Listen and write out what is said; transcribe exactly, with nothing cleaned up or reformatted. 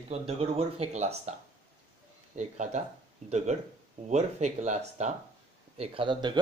किंवा दगड वर फेकला असता, एखादा दगड वर फेकला असता, एखादा दगड.